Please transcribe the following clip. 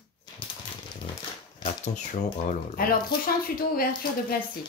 Attention, oh là là. Alors, prochain tuto ouverture de plastique.